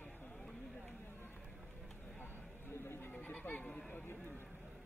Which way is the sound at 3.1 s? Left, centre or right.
Left.